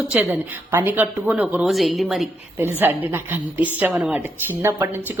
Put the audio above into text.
వచ్చేదాన్ని పని కట్టుకొని ఒక రోజు వెళ్ళి మరి తెలుసా అండి. నాకు అంత ఇష్టం అనమాట చిన్నప్పటి నుంచి.